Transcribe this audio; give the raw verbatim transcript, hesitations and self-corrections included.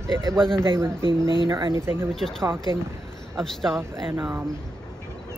It, it wasn't that he was being mean or anything. He was just talking of stuff, and um,